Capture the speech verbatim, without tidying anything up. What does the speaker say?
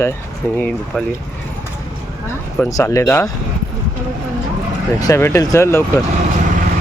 आहे. ही दीपाली पण चालले दा. रिक्षा भेटेल, चल लवकर.